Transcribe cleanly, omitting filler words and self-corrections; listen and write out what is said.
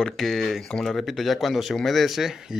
Porque, como les repito, ya cuando se humedece y